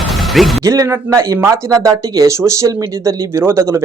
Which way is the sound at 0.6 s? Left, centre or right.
Right.